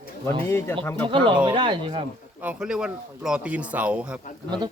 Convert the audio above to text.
วันนี้จะทำกับ มันก็หล่อไม่ได้สิครับ เอาเขาเรียกว่าหล่อตีนเสาครับ มันต้อง